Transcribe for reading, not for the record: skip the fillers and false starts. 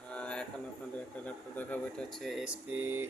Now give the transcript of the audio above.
এখন আপনাদের একটা ল্যাপটপ দেখাবো। এটা হচ্ছে এইচপি।